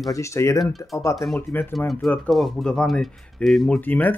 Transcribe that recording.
21. Oba te multimetry mają dodatkowo wbudowany multimetr.